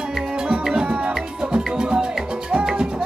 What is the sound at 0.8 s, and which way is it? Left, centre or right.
Music, right.